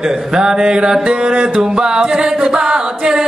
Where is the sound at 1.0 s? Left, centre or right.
Right.